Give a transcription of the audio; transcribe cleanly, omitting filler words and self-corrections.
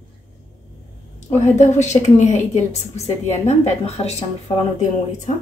وهذا هو الشكل النهائي ديال البسبوسه ديالنا من بعد ما خرجتها من الفرن وديموليتها.